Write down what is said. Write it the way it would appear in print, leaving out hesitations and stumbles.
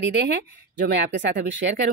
खरीदे हैं जो मैं आपके साथ अभी शेयर करूँ।